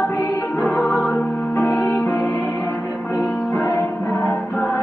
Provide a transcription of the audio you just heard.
Removed. He giveth me strength as my